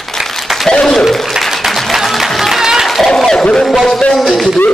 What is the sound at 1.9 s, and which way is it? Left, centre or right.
Music, centre.